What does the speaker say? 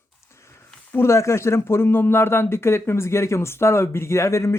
Burada arkadaşlarım polinomlardan dikkat etmemiz gereken hususlar ve bilgiler verilmiş.